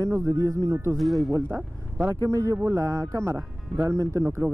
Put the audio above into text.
Menos de 10 minutos de ida y vuelta. ¿Para qué me llevo la cámara? Realmente no creo.